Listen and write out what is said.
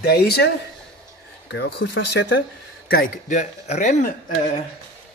Deze kun je ook goed vastzetten. Kijk, de rem.